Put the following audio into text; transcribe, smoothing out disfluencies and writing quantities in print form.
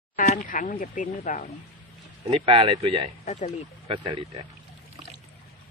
การขังมันจะเป็นหรือเปล่าเนี่ย อันนี้ปลาอะไรตัวใหญ่ ปลาสลิด ปลาสลิดอ่ะ